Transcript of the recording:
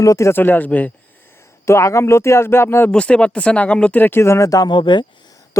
লতিটা চলে আসবে। তো আগাম লতি আসবে, আপনারা বুঝতেই পারতেছেন আগাম লতিটা কী ধরনের দাম হবে। তো।